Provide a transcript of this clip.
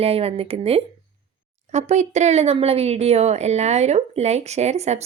വന്നിരിക്കുന്നത്. അപ്പോൾ ഇത്രയേ ഉള്ളൂ നമ്മളെ വീഡിയോ. എല്ലാവരും like, share, subscribe.